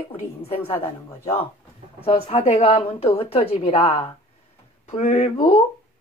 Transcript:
우리 인생사다는 거죠. 그래서 사대가 문득 흩어짐이라. 불부.